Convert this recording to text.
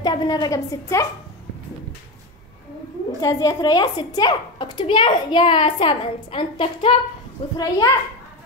نبدأ من الرقم 6. ممتاز يا ثريا، 6. اكتب يا سام، أنت تكتب وثريا.